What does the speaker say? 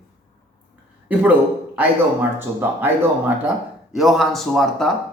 ఇప్పుడు ఐదవ మాట చూద్దాం. ఐదవ మాట యోహాను సువార్త.